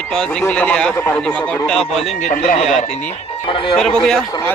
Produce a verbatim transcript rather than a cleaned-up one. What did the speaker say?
Toss जिंकलेली आहे आणि माका वाटतं बॉलिंग घेतलेली आहे त्यांनी. तर बघूया.